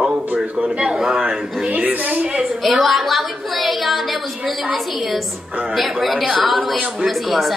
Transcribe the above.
Over is going to be mine, and this. And while we playing, y'all, that was really was his. Right, that all the way over was his.